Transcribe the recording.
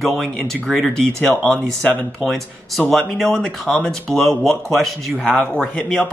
Going into greater detail on these 7 points. So let me know in the comments below what questions you have, or hit me up.